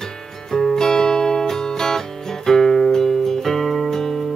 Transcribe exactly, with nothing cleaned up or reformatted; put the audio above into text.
(no speech)